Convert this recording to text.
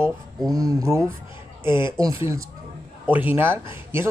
Un groove, un feel original, y eso.